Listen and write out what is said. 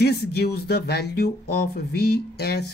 This gives the value of Vs.